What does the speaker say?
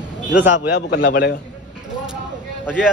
जो साफ हो जाए वो करना पड़ेगा। और ये।